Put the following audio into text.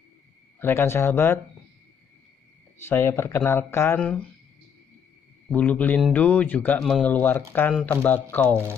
Rekan sahabat, saya perkenalkan, bulu pelindu juga mengeluarkan tembakau.